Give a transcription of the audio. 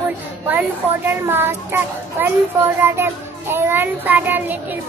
One for the master, one for the them, and one for the little.